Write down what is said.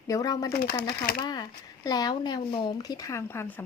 เดี๋ยวเรามาดูกันนะคะว่า แล้วแนวโน้มทิศทางความสัม